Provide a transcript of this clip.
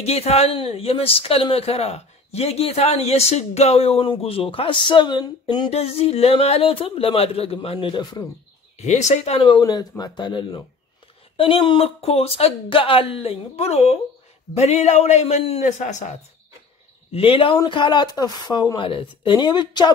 የጌታን የመስቀል መከራ፣ የጌታን የስጋዌውን ጉዞ ካሰብን እንደዚህ ለማለትም ለማድረግም አንደፍርም። ይሄ ሰይጣን በእውነት ማታለል ነው። እኔም እኮ ጸጋ አለኝ ብሎ በሌላው ላይ መነሳሳት፣ ሌላውን ካላጠፋው ማለት እኔ ብቻ።